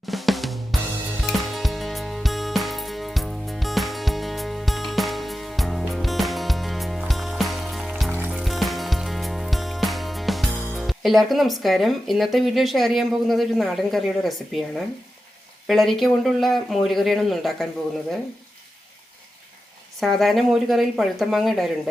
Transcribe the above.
എല്ലാവർക്കും നമസ്കാരം. ഇന്നത്തെ വീഡിയോ ഷെയർ ചെയ്യാൻ പോകുന്നത് ഒരു നാടൻ കറിയുടെ റെസിപ്പിയാണ്. വെള്ളരിക്ക കൊണ്ടുള്ള മോരുകറിയാണ് ഇന്ന് ഉണ്ടാക്കാൻ പോകുന്നത്. സാധാരണ മോരുകറിയിൽ പഴുത്ത മാങ്ങ ഇടാറുണ്ട്.